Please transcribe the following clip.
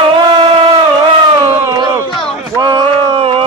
Whoa!